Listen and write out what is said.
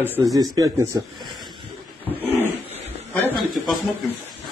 Здесь пятница. Поехали, посмотрим.